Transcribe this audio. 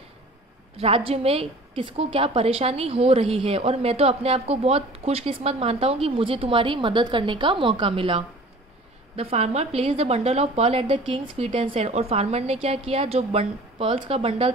राज्य में किसको क्या परेशानी हो रही है, और मैं तो अपने आप को बहुत खुशकिस्मत मानता हूँ कि मुझे तुम्हारी मदद करने का मौका मिला। The farmer placed the bundle of pearl at the king's feet and said, और फार्मर ने क्या किया, जो पर्ल्स का बंडल।